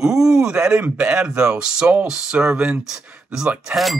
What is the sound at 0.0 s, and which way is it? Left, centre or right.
Speech, centre.